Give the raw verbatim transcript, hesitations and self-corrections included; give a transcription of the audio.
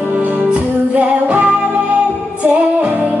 To their wedding day.